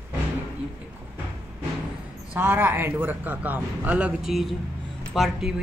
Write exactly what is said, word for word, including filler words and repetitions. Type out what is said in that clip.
ये देखो सारा हैंड वर्क का काम, अलग चीज, पार्टी।